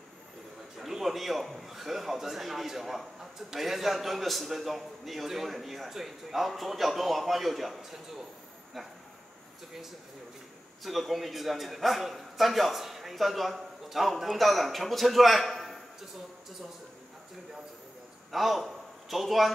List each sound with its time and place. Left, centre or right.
0.7 s a man's voice: centre
10.8 s a man's voice: centre
18.3 s a man's voice: centre